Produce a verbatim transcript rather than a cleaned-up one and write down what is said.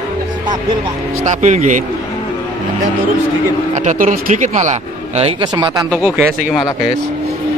Stabil, Pak. Stabil nggih. Ada turun sedikit. Ada turun sedikit malah. Nah, ini kesempatan tuku, guys, iki malah, guys.